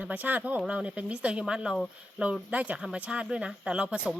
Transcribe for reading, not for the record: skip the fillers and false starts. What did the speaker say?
ธรรมชาติเพราะของเราเนี่ยเป็นมิสเตอร์ฮิวมัสเราได้จากธรรมชาติด้วยนะ แต่เราผสม